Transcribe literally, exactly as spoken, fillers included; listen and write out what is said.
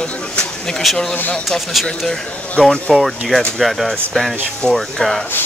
I think we showed a little mental toughness right there. Going forward, you guys have got uh, Spanish Fork. Uh,